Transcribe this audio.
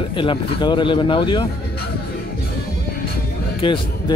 El amplificador Eleven Audio, que es de